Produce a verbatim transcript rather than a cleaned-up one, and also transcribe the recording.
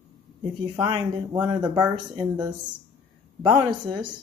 If you find one of the bursts in the bonuses,